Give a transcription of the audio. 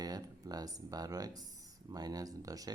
Plus 12 x minus 10।